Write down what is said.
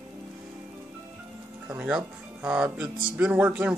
Coming up. It's been working